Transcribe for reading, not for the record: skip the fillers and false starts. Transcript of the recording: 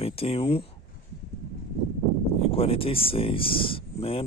91 e 46,